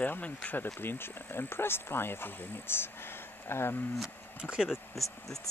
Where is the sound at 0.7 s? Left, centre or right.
Left.